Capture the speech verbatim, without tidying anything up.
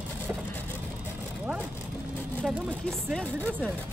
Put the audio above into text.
Bora? Chegamos aqui cedo, viu, César?